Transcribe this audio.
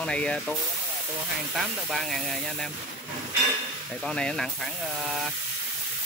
Con này tua nó là tua 28 tới 3 ngàn nha anh em. Thì con này nó nặng khoảng.